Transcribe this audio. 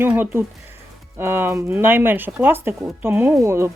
Нього тут найменше пластику, тому.